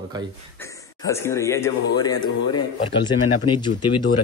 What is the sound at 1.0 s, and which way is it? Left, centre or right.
Speech, centre.